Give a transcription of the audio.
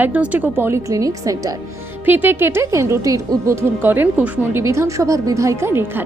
Diagnostic ও polyclinic centre. ফিতে কেটে কেন্দ্রটির উদ্বোধন করেন কুশমন্ডি বিধানসভার বিধায়িকা রেখা।